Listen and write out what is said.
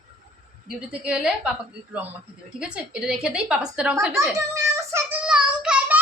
Duty থেকে এলে পাপাকে একটু রং মাখিয়ে দেবে, ঠিক আছে? এটা রেখে দেই, পাপার সাথে রং খেলবে যে? তুমি আমার সাথে রং খেলবে।